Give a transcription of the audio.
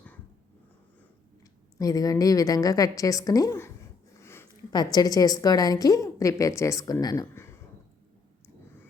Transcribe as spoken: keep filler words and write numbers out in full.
ఇదిగోండి, ఈ విధంగా కట్ చేసుకుని పచ్చడి చేసుకోవడానికి ప్రిపేర్ చేసుకున్నాను.